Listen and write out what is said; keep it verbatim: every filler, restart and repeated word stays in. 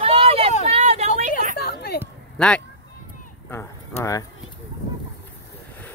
Go, let's go. Don't wait for stop it. Night. Oh, all right.